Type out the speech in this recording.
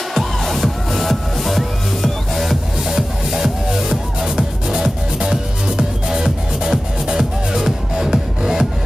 (no speech)